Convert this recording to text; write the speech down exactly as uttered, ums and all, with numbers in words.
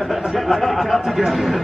Let's get ready to count together.